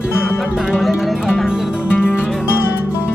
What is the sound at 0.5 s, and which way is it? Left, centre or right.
Music, centre.